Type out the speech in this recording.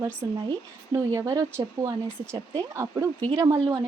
ఉన్నాయి, నువ్వు ఎవరో చెప్పు అనేసి చెప్తే అప్పుడు వీరమల్లు అనే.